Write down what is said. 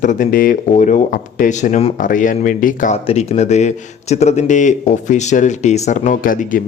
ചിത്രത്തിന്റെ ഓരോ അപ്ഡേഷനും അറിയാൻ വേണ്ടി കാത്തിരിക്കുന്നത്. ചിത്രത്തിന്റെ ഒഫീഷ്യൽ ടീസറിനൊക്കെ.